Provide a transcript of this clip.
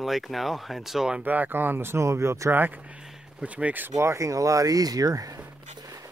Lake now, and so I'm back on the snowmobile track, which makes walking a lot easier.